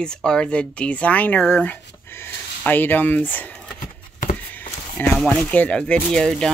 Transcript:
These are the designer items, and I want to get a video done.